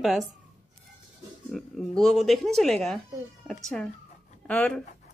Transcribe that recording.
पास बुआ को देखने चलेगा? अच्छा, और?